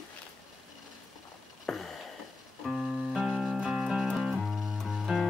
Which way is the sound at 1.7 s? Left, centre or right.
Centre.